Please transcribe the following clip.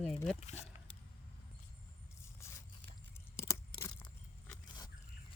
ปื่อยเบิด